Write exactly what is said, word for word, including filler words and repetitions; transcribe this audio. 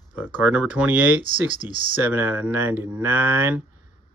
But card number twenty-eight, sixty-seven out of ninety-nine.